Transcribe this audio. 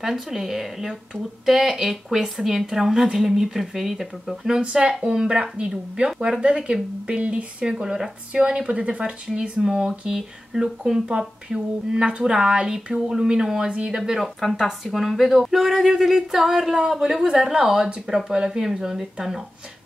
Penso le ho tutte e questa diventerà una delle mie preferite proprio, non c'è ombra di dubbio. Guardate che bellissime colorazioni, potete farci gli smoky, look un po' più naturali, più luminosi, davvero fantastico, non vedo l'ora di utilizzarla. Volevo usarla oggi, però poi alla fine mi sono detta no.